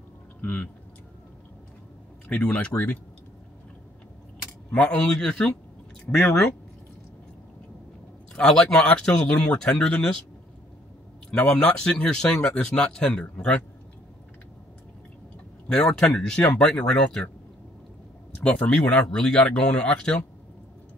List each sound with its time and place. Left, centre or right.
0.4 s speech: left
2.2 s speech: centre
4.6 s speech: centre
6.1 s speech: left
8.4 s speech: centre
11.3 s speech: centre
15.7 s speech: centre
18.4 s speech: centre